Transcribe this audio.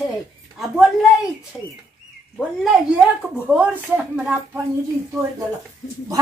आ बोललै छै, बोललै एक भोर से हमरा पनीरी तोड़ि देलक।